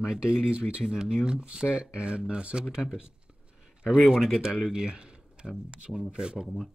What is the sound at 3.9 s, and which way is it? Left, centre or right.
Speech, centre.